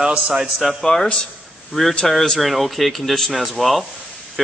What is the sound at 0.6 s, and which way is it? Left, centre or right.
A man's voice, centre.